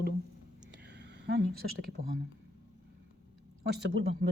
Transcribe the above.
А ні, все ж таки погано. Ось це бульба.